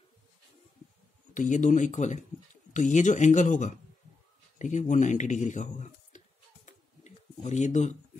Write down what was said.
तो ये दोनों इक्वल है, तो ये जो एंगल होगा, ठीक है, वो 90 डिग्री का होगा। और ये दो।